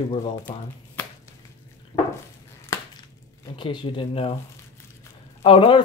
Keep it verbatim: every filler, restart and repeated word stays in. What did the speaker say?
Of all time. In case you didn't know. Oh, another.